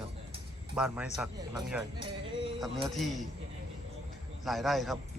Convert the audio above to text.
บ้านไม้สักหลังใหญ่ ครับเนื้อที่ หลายไร่ครับ